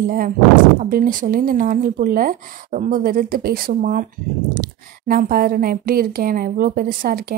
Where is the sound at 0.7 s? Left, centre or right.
Right.